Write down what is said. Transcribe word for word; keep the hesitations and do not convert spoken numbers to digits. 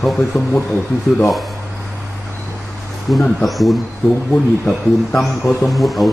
เขาไปสมมุติเอาซื่อๆดอก ผู้นั่นตระกูลสูงผู้นี้ตระกูลต่ำเขาสมมุติเอา